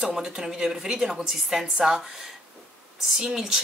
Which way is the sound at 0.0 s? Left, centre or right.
Centre.